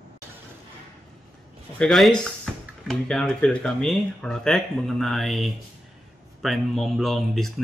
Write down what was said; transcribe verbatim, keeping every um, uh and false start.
Oke guys, demikian review dari kami Ronatech mengenai pen Montblanc Disney.